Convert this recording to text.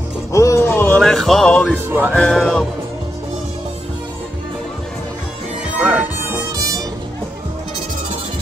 ולכל ישראל.